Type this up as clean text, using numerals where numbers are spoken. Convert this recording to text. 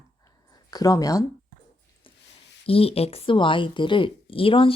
그러면 이 xy들을 이런